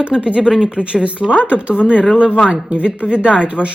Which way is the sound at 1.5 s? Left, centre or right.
Right.